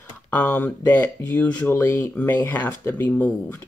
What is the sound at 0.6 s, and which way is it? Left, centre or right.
Speech, left.